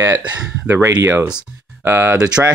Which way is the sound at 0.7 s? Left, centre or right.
Right.